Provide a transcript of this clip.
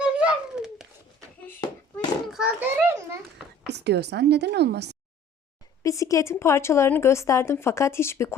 Bunu kaldırayım mı? İstiyorsan neden olmasın? Bisikletin parçalarını gösterdim fakat hiçbir